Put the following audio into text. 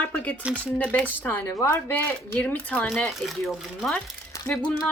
Her paketin içinde 5 tane var ve 20 tane ediyor bunlar. Ve bunlar